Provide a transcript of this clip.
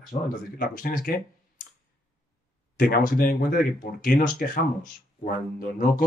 ¿no? Entonces, la cuestión es que tengamos que tener en cuenta de que por qué nos quejamos cuando no